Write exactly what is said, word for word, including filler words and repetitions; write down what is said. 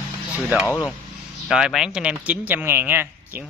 Siêu đổ luôn. Rồi bán cho anh em chín trăm ngàn ha. Chuyển.